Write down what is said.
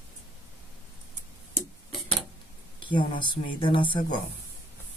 Aqui é o nosso meio da nossa gola.